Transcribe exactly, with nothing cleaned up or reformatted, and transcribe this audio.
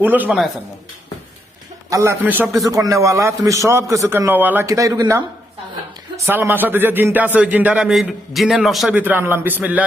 Owls বানায় ছাড়বো। আল্লাহ, তুমি সবকিছু কন্যাওয়ালা, তুমি সব কিছু কন্যাওয়ালা। কিতাই রুগীর নাম সালমার সাথে যে জিনটা আছে, ওই জিনটারে আমি এই জিনের নকশার ভিতরে আনলাম। বিসমিল্লাহ।